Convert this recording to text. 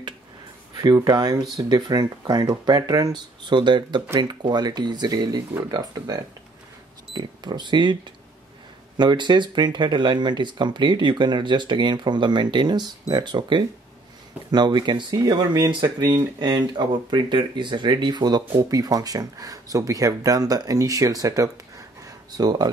Few times, different kind of patterns, so that the print quality is really good after that. Click proceed. Now it says print head alignment is complete. You can adjust again from the maintenance. That's okay. Now we can see our main screen and our printer is ready for the copy function. So we have done the initial setup. So I'll